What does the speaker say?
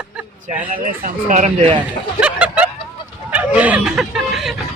ఛానల్ని సంస్కారం చేయండి.